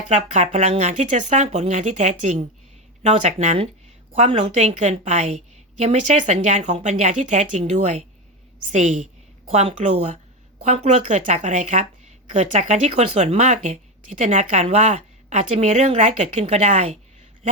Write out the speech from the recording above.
กลับขาดพลังงานที่จะสร้างผลงานที่แท้จริง นอกจากนั้น ความหลงตัวเองเกินไป ยังไม่ใช่สัญญาณของปัญญาที่แท้จริงด้วย 4. ความกลัว ความกลัวเกิดจากอะไรครับ เกิดจากการที่คนส่วนมากเนี่ยจินตนาการว่าอาจจะมีเรื่องร้ายเกิดขึ้นก็ได้